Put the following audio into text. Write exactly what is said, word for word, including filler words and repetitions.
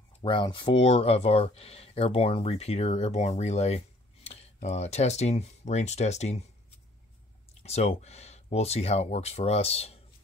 Round four of our airborne repeater, airborne relay uh, testing, range testing. So we'll see how it works for us.